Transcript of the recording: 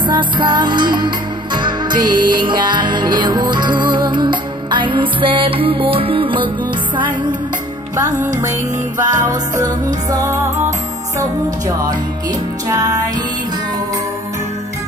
Xa xăm vì ngàn yêu thương, anh xếp bút mực xanh băng mình vào sương gió, sống tròn kiếp trai hùng.